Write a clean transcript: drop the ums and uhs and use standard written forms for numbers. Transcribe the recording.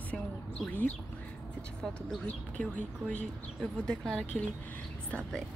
O Rico, senti falta do Rico, porque o Rico hoje eu vou declarar que ele está bem.